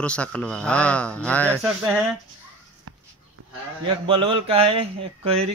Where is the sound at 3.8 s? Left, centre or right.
Centre.